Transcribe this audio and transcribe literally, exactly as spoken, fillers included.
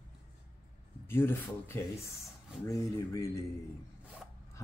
Beautiful case, really, really.